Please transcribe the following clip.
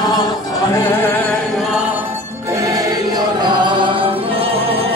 Nazarena, que llorando.